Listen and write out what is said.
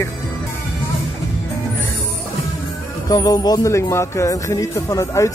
Ik kan wel een wandeling maken en genieten van het uitzicht.